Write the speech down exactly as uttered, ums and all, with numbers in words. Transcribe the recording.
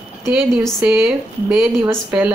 તે દિવસે બે દિવસ પહેલાં.